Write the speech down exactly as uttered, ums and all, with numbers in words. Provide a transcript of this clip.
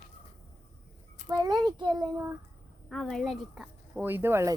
വെള്ളരിക്കല്ലേ? ആ, വെള്ളരിക്ക. ഓ, ഇത് വെള്ളരി.